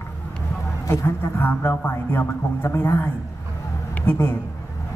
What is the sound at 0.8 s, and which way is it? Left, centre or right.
A man's voice, left.